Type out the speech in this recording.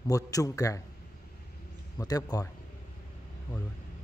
Một chung kèn, một tép còi. Rồi.